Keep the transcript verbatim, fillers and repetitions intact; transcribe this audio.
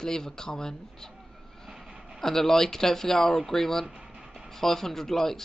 Leave a comment and a like. Don't forget our agreement. five hundred likes.